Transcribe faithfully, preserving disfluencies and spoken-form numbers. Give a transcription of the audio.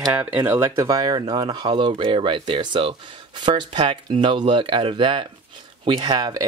Have an Electivire non-holo rare right there. So first pack, no luck out of that. We have a